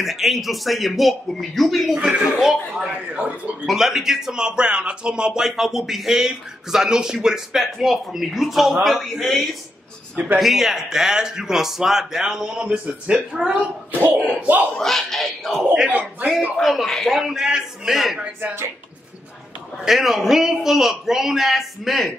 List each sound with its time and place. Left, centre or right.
0.0 s a man's voice: centre
2.0 s a man's voice: centre
2.2 s a man's voice: centre
10.1 s a man's voice: right
10.4 s a man's voice: centre; by 13.1 s right
13.1 s a man's voice: centre
14.4 s a man's voice: right
14.8 s a man's voice: centre
15.9 s a man's voice: right
16.5 s a man's voice: centre
17.2 s a man's voice: centre
19.8 s a man's voice: centre